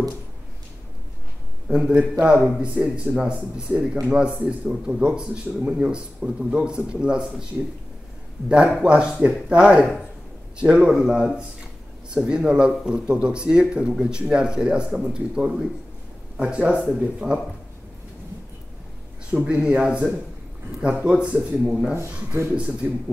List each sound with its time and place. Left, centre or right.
1.9 s speech: centre
2.3 s speech: centre
2.6 s speech: centre
8.5 s speech: centre
19.3 s speech: centre
21.9 s speech: right
22.6 s speech: centre